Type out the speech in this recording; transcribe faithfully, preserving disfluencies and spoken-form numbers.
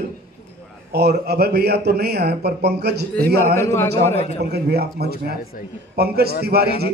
और अभय भैया तो नहीं आए, पर पंकज भैया आए तो मैं चाहूंगा कि पंकज भैया आप मंच में आए। पंकज तिवारी जी।